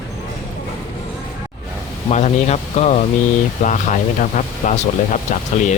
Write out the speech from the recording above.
มาทางนี้ครับก็มีปลาขายเหมือนกันครับ ปลาสดเลยครับจากทะเล